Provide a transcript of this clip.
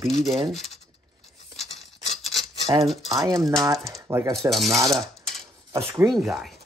Bead in. And I am not, like I said, I'm not a screen guy.